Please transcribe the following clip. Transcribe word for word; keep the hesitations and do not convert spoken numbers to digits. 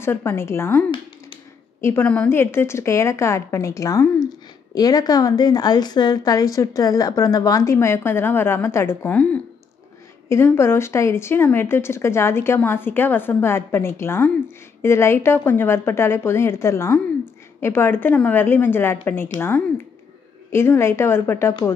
Transfer பண்ணிக்கலாம். இப்போ நம்ம வந்து எடுத்து வச்சுருக்க ஏலக்காய் ஆட் பண்ணிக்கலாம். ஏலக்காய் வந்து இந்த அல்சர், தலை சுற்றல், அப்புறம் இந்த வாந்தி மயக்கம் இதெல்லாம் வராமல் தடுக்கும். இதுவும் இப்போ ரோஸ்ட் ஆகிடுச்சு. நம்ம எடுத்து வச்சுருக்க ஜாதிக்காய், மாசிக்காய், வசம்பு ஆட் பண்ணிக்கலாம். இது லைட்டாக கொஞ்சம் வறுப்பட்டாலே போதும், எடுத்துடலாம். இப்போ அடுத்து நம்ம விரலி மஞ்சள் ஆட் பண்ணிக்கலாம். இதுவும் லைட்டாக வறுப்பட்டால் போதும்.